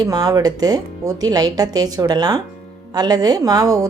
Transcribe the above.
மாவு எடுத்து ஊற்றி லைட்டாக தேய்ச்சி விடலாம். அல்லது மாவை.